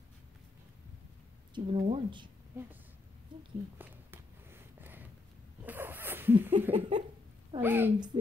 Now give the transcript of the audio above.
Do you have an orange? Yes. Thank you. I.